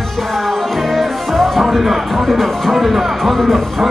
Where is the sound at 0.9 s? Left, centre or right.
Centre.